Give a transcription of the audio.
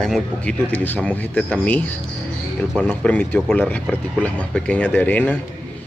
Es muy poquito, utilizamos este tamiz, el cual nos permitió colar las partículas más pequeñas de arena.